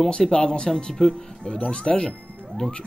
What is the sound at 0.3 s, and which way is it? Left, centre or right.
Speech, left.